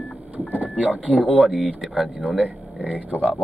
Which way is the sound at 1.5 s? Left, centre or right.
Centre.